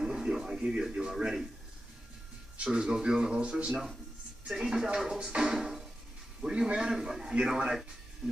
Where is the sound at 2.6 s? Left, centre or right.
Centre.